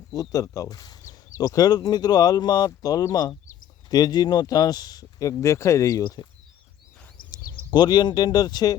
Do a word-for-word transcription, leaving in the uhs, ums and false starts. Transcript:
ઉતરતા હોય. તો ખેડૂત મિત્રો, હાલમાં તલમાં તેજીનો ચાન્સ એક દેખાઈ રહ્યો છે. કોરિયન ટેન્ડર છે.